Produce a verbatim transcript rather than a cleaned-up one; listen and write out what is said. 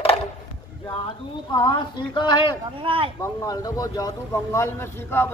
जादू कहाँ सीखा है? बंगाल। बंगाल। देखो जादू बंगाल में सीखा।